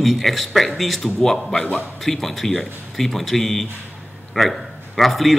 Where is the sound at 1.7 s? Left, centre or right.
Left.